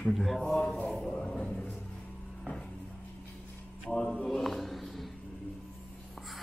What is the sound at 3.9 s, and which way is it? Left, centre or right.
Speech, centre.